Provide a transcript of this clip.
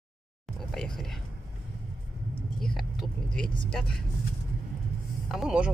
Мы поехали. Тихо, тут медведи спят. А мы можем.